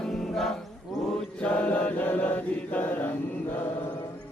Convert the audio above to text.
उच्छल जलधि तरंग.